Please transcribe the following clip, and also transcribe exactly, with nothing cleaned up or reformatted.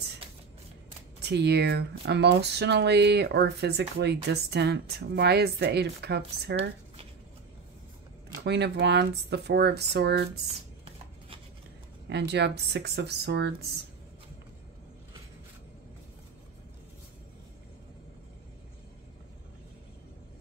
to you, emotionally or physically distant. Why is the Eight of Cups here? The Queen of Wands, the Four of Swords, and you have Six of Swords.